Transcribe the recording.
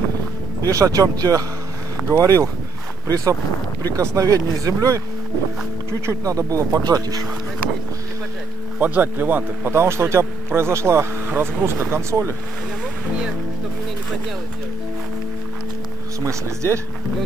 Видишь, о чем тебе говорил, при соприкосновении с землей чуть-чуть надо было поджать еще. Поджать клеванты, потому что у тебя произошла разгрузка консоли. Я мог нет, чтобы меня не подняло сделать. В смысле, здесь? Ну,